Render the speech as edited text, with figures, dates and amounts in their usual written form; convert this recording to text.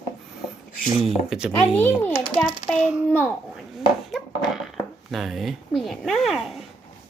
นี่ก็จะมี อันนี้เหมือนจะเป็นหมอนหรือเปล่า ไหน เหมือนมาก